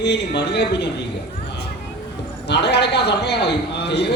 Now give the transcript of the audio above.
തിരുമേനി മണിയെ പിടിച്ചോണ്ടിരിക്കുക. നട അടയ്ക്കാൻ സമയമായി.